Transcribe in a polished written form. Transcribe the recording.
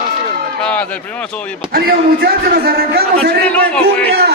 Ah, del primero estuvo bien. Ánimo, muchachos, nos arrancamos el ritmo de cumbia.